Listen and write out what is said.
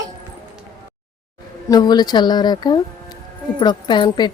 నువ్వులు చల్లారాక ఇప్పుడు ఒక ప్యాన్.